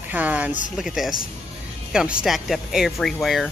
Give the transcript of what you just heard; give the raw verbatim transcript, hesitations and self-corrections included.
Kinds. Look at this. Got them stacked up everywhere.